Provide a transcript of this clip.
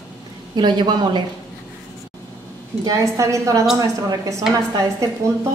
Y lo llevo a moler. Ya está bien dorado nuestro requesón hasta este punto.